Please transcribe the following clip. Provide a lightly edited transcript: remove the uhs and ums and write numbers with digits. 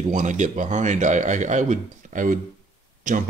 Want to get behind, I would jump.